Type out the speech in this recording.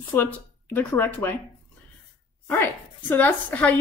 flipped the correct way. All right, so that's how you